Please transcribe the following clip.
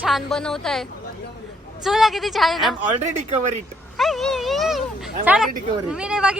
छान बनवताय चुला, किती छान आहे ना. Already cover it. चला, मी नाही.